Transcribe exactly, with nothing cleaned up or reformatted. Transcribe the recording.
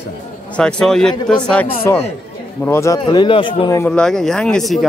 Sakson yetti sakson. Murojaat qilinglar ushbu nomerlarga, yangisi ekan.